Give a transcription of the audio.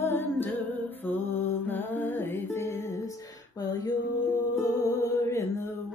Wonderful life is while you're in the